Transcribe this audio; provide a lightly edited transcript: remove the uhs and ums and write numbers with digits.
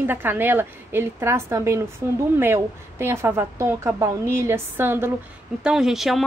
Da canela, ele traz também no fundo o mel. Tem a fava tonka, baunilha, sândalo. Então, gente, é uma